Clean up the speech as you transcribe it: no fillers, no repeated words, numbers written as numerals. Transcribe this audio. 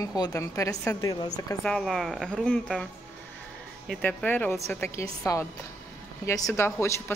Годом пересадила, заказала ґрунта. І тепер оце такий сад. Я сюди хочу.